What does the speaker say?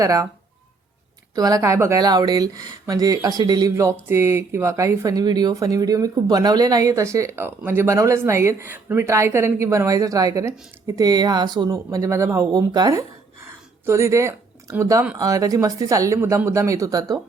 करा. तुम्हाला काय बघायला आवडेल, म्हणजे असे डेली व्लॉगचे किंवा काही funny video. Funny video मी खूप बनवले नाही आहेत असे, म्हणजे बनवलेच नाही आहेत, पण मी ट्राय करेन की बनवायचं ट्राय करेन. इथे हा सोनू, म्हणजे माझा भाऊ ओमकार, तो तिथे मुद्दाम त्याची मस्ती चालली, मुद्दाम मुद्दाम येत होता तो.